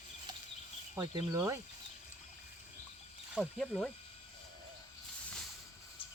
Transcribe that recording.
หอยเต็มเลย หอยเพียบเลย